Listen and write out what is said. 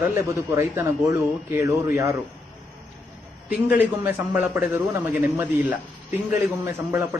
ಬದುಕು ರೈತನ ಗೋಳು ಕೇಳೋರು ಯಾರು? ತಿಂಗಳಿಗೊಮ್ಮೆ ಸಂಬಳ ಪಡೆದರೂ ನಮಗೆ ನೆಮ್ಮದಿ ಇಲ್ಲ. ತಿಂಗಳಿಗೊಮ್ಮೆ ಸಂಬಳ.